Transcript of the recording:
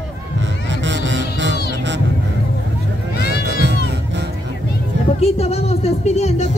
De poquito vamos despidiendo.